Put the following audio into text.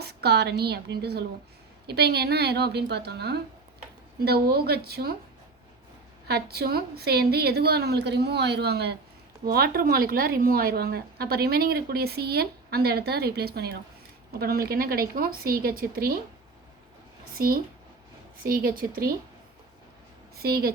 காரணி அப்படின்ட்டு சொல்லுவோம். இப்போ இங்கே என்ன ஆயிரும் அப்படின்னு பார்த்தோம்னா, இந்த ஓஹெச்சும் ஹச்சும் சேர்ந்து எதுவாக நம்மளுக்கு ரிமூவ் ஆயிடுவாங்க? வாட்டர் மாலிகுலாக ரிமூவ் ஆயிடுவாங்க. அப்போ ரிமைனிங் இருக்கக்கூடிய சிஎல் அந்த இடத்த ரீப்ளேஸ் பண்ணிடும். அப்போ நம்மளுக்கு என்ன கிடைக்கும்? CH3 C CH3 CH.